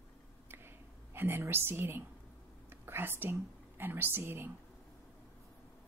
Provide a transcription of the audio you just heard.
And then receding, cresting and receding.